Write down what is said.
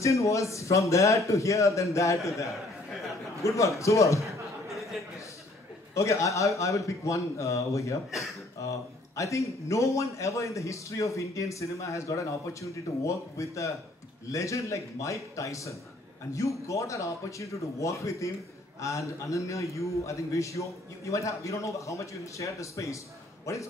Was from there to here, then there to there. Good one, super. Okay, I will pick one over here. I think no one ever in the history of Indian cinema has got an opportunity to work with a legend like Mike Tyson. And you got that opportunity to work with him. And Ananya, you, I think, wish you might have, we don't know how much you shared the space. But it's